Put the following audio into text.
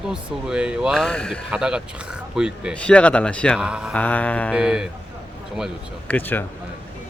파도 소리와 이제 바다가 쫙 보일 때 시야가 달라, 시야가. 그때 정말 좋죠. 그렇죠. 네.